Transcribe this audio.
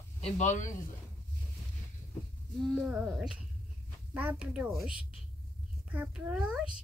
این بالون نیست. مور. بابروش. بابروش.